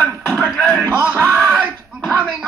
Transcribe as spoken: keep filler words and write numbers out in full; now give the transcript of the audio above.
Quickly! All right, I'm coming.